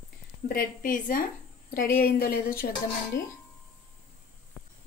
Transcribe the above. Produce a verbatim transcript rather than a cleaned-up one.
Bread pizza ready అయిందో లేదో చూద్దామండి.